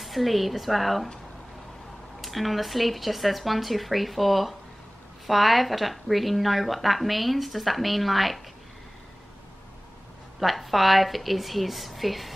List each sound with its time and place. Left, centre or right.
0.0 s a woman's voice: centre
2.2 s a woman's voice: centre
10.4 s a woman's voice: centre